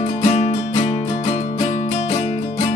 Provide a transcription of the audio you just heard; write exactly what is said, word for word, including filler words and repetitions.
(no speech)